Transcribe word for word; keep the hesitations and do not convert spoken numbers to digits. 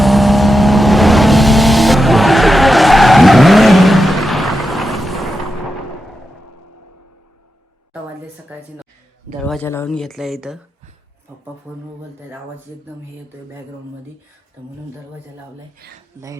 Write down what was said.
आता वाजले सकाळचे नऊ. दरवाजा लावून घेतला इथं. पप्पा फोनवर बोलतायत, आवाज एकदम हे येतोय बॅकग्राऊंडमध्ये, तर म्हणून दरवाजा लावलाय. लाईट.